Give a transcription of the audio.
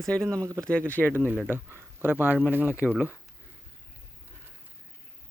സൈഡിൽ നമുക്ക് പ്രത്യേക കൃഷിയായിട്ടൊന്നും ഇല്ല കേട്ടോ. കുറേ പാഴ്മരങ്ങളൊക്കെ ഉള്ളൂ.